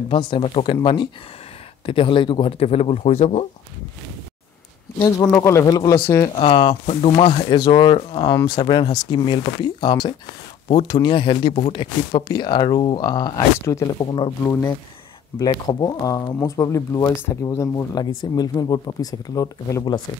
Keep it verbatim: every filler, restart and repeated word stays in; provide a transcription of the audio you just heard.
Advance নাইবা token মানি, তেতিয়াহ'লে এইটো গুৱাহাটীত এভেইলেবল হৈ যাব। নেক্সট বন্ধুসকল, এভেইলেবল আছে দুমাহ এজৰ চাইবেৰিয়ান হাস্কি মেল পাপি আছে। বহুত ধুনীয়া, হেল্ডি, বহুত এক্টিভ পাপি আৰু আইচটো এতিয়ালৈকে ক'ব নোৱাৰোঁ ব্লু নে ব্লেক হ'ব। Most probably blue আইচ থাকিব যেন মোৰ লাগিছে। মেল ফিমেল বহুত পাপি তেখেতৰ লগত এভেইলেবল আছে।